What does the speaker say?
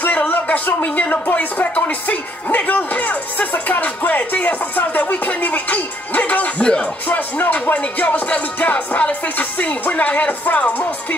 Later, love got show me and the boy is back on his feet, nigga. Since a college grad, they had some times that we couldn't even eat, nigga. Yeah. Trust no one, they always let me down. Smiling face is seen when I had a frown. Most people.